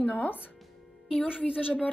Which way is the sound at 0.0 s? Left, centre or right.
Left.